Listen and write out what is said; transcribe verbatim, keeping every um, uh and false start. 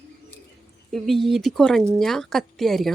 വീതി കുറഞ്ഞ കത്തിയായിരിക്കണം.